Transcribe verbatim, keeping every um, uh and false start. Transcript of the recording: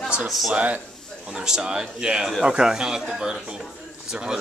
Instead of flat on their side. Yeah. Yeah. Okay. Kind of like the vertical. Because they're harder.